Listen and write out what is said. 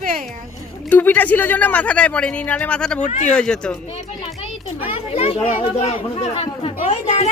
টুপিটা ছিল জন্য মাথাটায় পড়েনি, নাহলে মাথাটা ভর্তি হয়ে যেত।